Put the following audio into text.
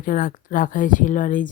রাখাই ছিল। আর এই।